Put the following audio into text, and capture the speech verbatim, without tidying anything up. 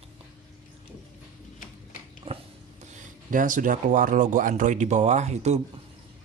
Dan sudah keluar logo Android di bawah itu.